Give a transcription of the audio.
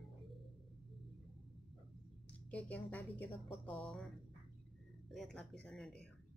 Cake yang tadi kita potong, lihat lapisannya deh.